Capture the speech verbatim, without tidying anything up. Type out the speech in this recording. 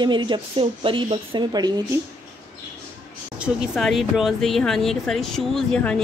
ये मेरी जब से ऊपर ही बक्से में पड़ी हुई थी। बच्चों की सारी ड्रॉज है, ये हानिया के सारी शूज़, ये हानिया।